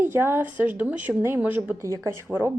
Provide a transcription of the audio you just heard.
Я все ж думаю, що в неї може бути якась хвороба.